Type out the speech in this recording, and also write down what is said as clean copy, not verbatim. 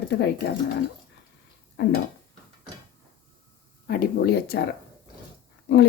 എടുത്ത് കഴിക്കാവുന്നതാണ്. കണ്ടോ, അടിപൊളി അച്ചാർ. നിങ്ങൾ.